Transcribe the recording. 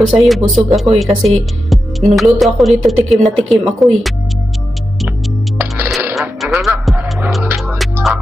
Ko sa'yo, busog ako eh, kasi nagluto ako dito, tikim na tikim ako eh. Okay na.